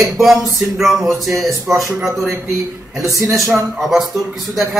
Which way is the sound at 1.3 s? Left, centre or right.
Right.